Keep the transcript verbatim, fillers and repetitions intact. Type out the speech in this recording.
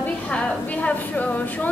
We have we have shown.